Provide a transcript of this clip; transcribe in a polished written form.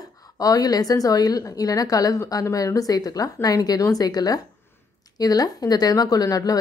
Oil, essence oil இல்லைன்னா colour அந்த மாதிரி ஒன்றும் சேர்த்துக்கலாம். நான் இன்றைக்கி எதுவும் சேர்க்கலை. இதில் இந்த தெர்மாக்கோல் நடுவில்.